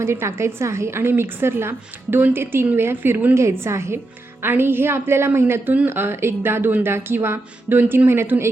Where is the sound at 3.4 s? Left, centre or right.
Right.